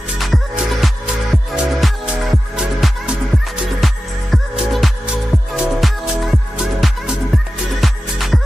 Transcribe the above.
(no speech)